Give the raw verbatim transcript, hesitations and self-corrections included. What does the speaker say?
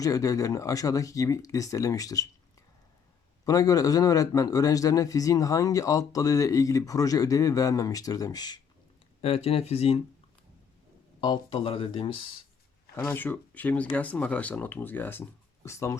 Ödevlerini aşağıdaki gibi listelemiştir. Buna göre Özen öğretmen öğrencilerine fiziğin hangi alt dalıyla ilgili proje ödevi vermemiştir demiş. Evet, yine fiziğin alt dalları dediğimiz. Hemen şu şeyimiz gelsin mi arkadaşlar, notumuz gelsin. Islanmış.